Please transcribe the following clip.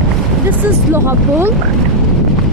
This is Lohapul.